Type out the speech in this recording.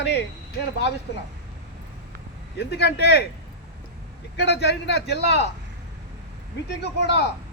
అని నేను భావిస్తున్నాను. ఎందుకంటే ఇక్కడ జరిగిన జిల్లా మీటింగ్ కూడా.